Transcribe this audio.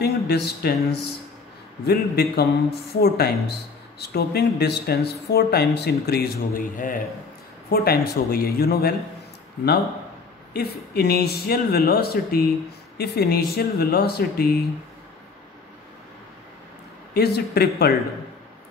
Distance will become 4 times. Stopping distance 4 times increase हो गई है, 4 times हो गई है, you know well. Now if initial velocity is tripled,